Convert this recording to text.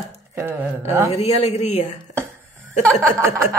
Que de verdad. Alegría, alegría.